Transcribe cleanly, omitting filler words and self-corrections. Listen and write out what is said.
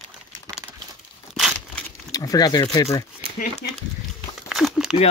I forgot they were paper. Maybe.